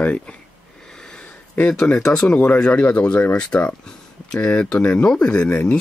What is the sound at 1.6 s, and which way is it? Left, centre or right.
Speech, left.